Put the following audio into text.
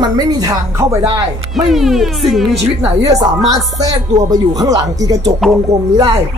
มันไม่มีทางเข้าไปได้ไม่มีสิ่งมีชีวิตไหนที่จะสามารถแทรกตัวไปอยู่ข้างหลังอีกระจกวงกลมนี้ได้